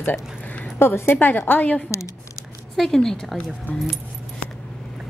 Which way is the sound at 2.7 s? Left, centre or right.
Centre.